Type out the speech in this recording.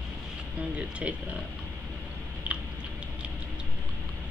I'm gonna get a taste of that.